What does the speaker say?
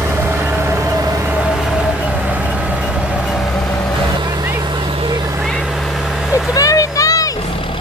It's very nice.